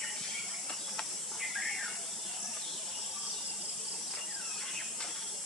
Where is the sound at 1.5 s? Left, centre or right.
Centre.